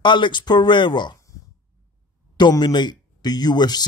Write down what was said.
Alex Pereira dominate the UFC.